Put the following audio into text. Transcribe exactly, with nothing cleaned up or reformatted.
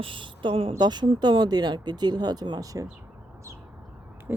দশতম দশমতম দিন আর কি জিলহজ মাসের।